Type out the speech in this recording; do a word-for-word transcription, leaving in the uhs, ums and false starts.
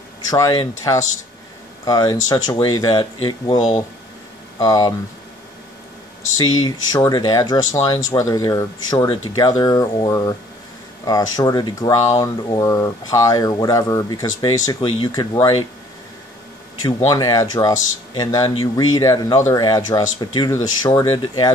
Try and test uh, in such a way that it will um, see shorted address lines, whether they're shorted together or uh, shorted to ground or high or whatever, because basically you could write to one address and then you read at another address, but due to the shorted address